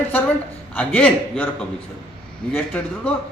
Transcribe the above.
Servant, again you are public servant. ನೀವು ಎಷ್ಟು ಹಿಡಿದ್ರು.